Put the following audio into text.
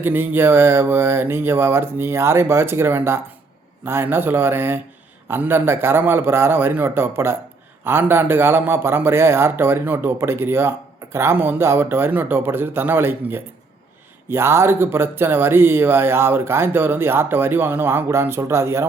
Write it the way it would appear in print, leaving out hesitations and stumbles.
நீங்கள் யாரையும் பகச்சிக்கிற வேண்டாம். நான் என்ன சொல்ல வரேன், அந்தந்த கரமால் பிரகாரம் வரி நோட்டை ஒப்படை. ஆண்டாண்டு காலமாக பரம்பரையாக யார்கிட்ட வரி நோட்டு ஒப்படைக்கிறியோ கிராமம் வந்து அவர்கிட்ட வரி நோட்டை ஒப்படைச்சிட்டு தன்னை விளைக்கிங்க. யாருக்கு பிரச்சனை வரி, அவர் காய்ந்தவர் வந்து யார்கிட்ட வரி வாங்கணும் வாங்கக்கூடாதுன்னு சொல்கிற அதிகாரம்.